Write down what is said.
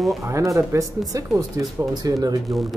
Einer der besten Seccos, die es bei uns hier in der Region gibt.